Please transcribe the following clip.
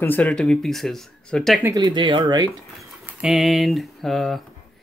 Considered to be pieces. So technically they are right. And